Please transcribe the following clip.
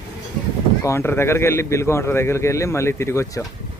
Counter దగ్గరికి వెళ్ళి, bill counter దగ్గరికి వెళ్ళి మళ్ళీ తిరిగి వచ్చాం.